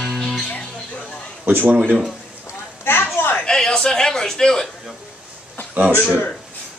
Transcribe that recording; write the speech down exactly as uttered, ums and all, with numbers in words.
Which one are we doing? That one. Hey, y'all said hammers, do it. Oh, shit.